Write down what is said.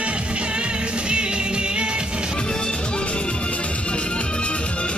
Hep iyi niyet.